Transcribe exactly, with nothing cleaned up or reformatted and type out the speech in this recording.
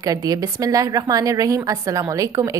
कर दिए। बिस्मिल्लाहिर्रहमानिर्रहीम, अस्सलाम वालेकुम।